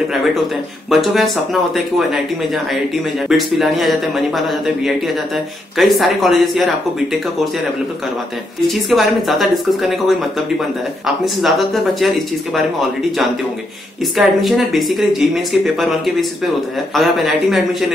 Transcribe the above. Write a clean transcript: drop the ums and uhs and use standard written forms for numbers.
Private होते हैं। बच्चों का सपना होता है कि वो एनआईटी में जाए, आईआईटी में जाए, बिट्स पिलानी आ जाता है, मणिपाल आ जाता है, वीआईटी आ जाता है, कई सारे कॉलेजेस यार आपको बीटेक का कोर्स यार अवेलेबल करवाते हैं। इस चीज के बारे में ज्यादा डिस्कस करने का कोई मतलब नहीं बनता है। आप में से ज्यादातर बच्चे यार इस चीज के बारे में ऑलरेडी जानते होंगे। इसका एडमिशन है basically JEE mains के पेपर 1 के बेसिस पे होता है। अगर आप एनआईटी में एडमिशन